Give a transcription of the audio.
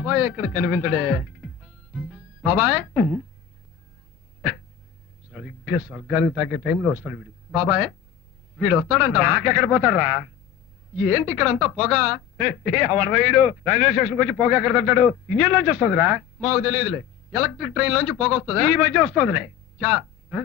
బాబాయ్ ఎక్కడ కనిపించడే. బాబాయ్ సరిగ్గా స్వర్గానికి తాకే టైంలో వస్తాడు వీడు. బాబాయ్ వీడు వస్తాడంట. నాకెక్కడ పోతాడు రా? ఏంటి ఇక్కడంతా పొగ? ఎవరు రైలు రైల్వే స్టేషన్కి వచ్చి పొగ ఎక్కడ తింటాడు? ఇంజిన్ నుంచి వస్తుందిరా. మాకు తెలియదులే, ఎలక్ట్రిక్ ట్రైన్ లోంచి పొగ వస్తుందా? ఈ మధ్య వస్తుందిలే. చా.